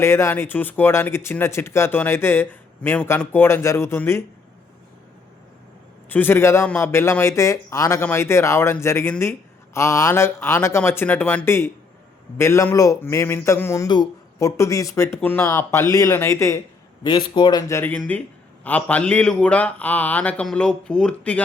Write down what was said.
లేదా అని చూసుకోవడానికి చిన్న చిట్కాతోనైతే మేము కనుక్కోవడం జరుగుతుంది. చూసిరు కదా, మా బెల్లం అయితే ఆనకం అయితే రావడం జరిగింది. ఆ ఆనకం వచ్చినటువంటి బెల్లంలో మేము ఇంతకు ముందు పొట్టు తీసి పెట్టుకున్న ఆ పల్లీలనైతే వేసుకోవడం జరిగింది. ఆ పల్లీలు కూడా ఆ ఆనకంలో పూర్తిగా.